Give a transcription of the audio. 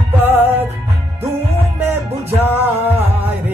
दीपक तू मैं बुझाए।